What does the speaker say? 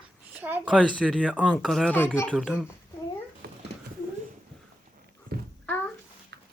Kayseri'ye, Ankara'ya da götürdüm.